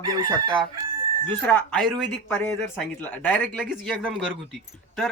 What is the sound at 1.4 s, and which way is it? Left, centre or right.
Speech, centre.